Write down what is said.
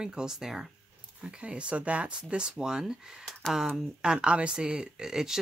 Wrinkles there. Okay, so that's this one. And obviously it's just